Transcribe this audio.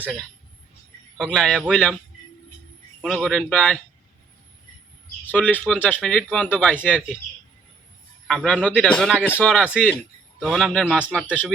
হগলা আয়া বইলাম, মনে করেন প্রায় 40-50 মিনিট পর্যন্ত পাইছি আর কি। আমরা নদীটা যখন আগে চর আসিন তখন আপনার মাছ মারতে সুবিধা।